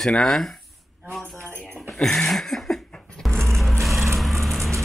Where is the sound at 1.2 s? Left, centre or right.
Right.